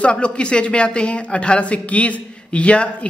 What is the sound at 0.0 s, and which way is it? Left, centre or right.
Speech, left.